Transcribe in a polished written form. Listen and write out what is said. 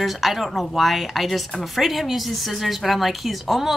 I don't know why. I'm afraid of him using scissors, but I'm like, he's almost